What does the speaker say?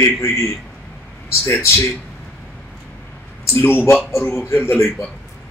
ꯑꯩꯈꯣꯏꯒꯤ ꯁ꯭ꯇꯦꯠꯁꯤ ꯂꯨꯕ ꯑꯔꯨꯕ ꯐꯤꯕꯝꯗ ꯂꯩꯕ।